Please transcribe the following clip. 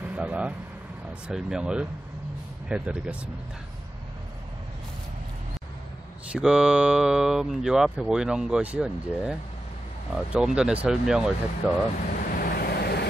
이따가 설명을 해드리겠습니다. 지금 요 앞에 보이는 것이 이제 조금 전에 설명을 했던.